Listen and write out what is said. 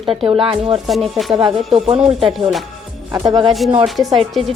उलटा ठेवला आणि वरचा नेफ्याचा भाग आहे तो पण उलटा ठेवला. आता बघा, जी नॉटच्या साईडची जी